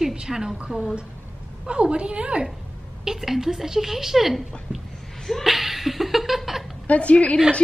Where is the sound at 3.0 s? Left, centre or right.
Centre.